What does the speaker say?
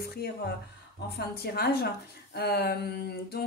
Offrir en fin de tirage. Donc